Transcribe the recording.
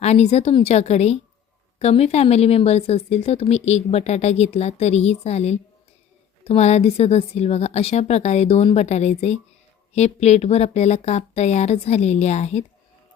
आणि जर तुमच्याकडे कमी फॅमिली मेंबर्स असतील तर तुम्ही एक बटाटा घेतला तरीही चालेल. तुम्हाला दिसत असेल बघा, अशा प्रकारे 2 बटाट्याचे हे प्लेटभर आपल्याला काप तयार झालेले आहेत.